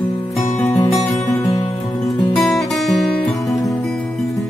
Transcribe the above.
(no speech)